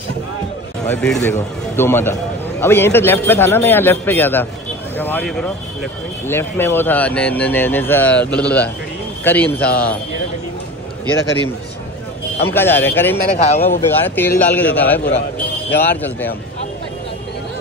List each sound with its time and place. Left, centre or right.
0.8 s a man's voice: centre
12.4 s a man's voice: centre
13.4 s speech: left
13.7 s a man's voice: centre